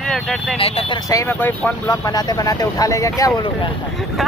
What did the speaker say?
डरते नहीं तो फिर सही में कोई फोन ब्लॉग बनाते बनाते उठा लेगा, क्या बोलूँगा।